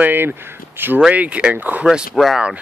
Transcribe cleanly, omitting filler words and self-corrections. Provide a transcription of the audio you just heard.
Wayne, Drake, and Chris Brown.